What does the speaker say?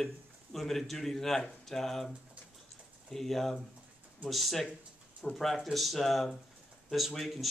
Limited duty tonight. He was sick for practice this week and